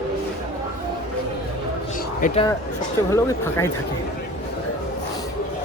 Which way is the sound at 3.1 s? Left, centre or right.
Centre.